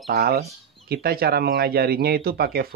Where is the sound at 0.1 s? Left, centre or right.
Right.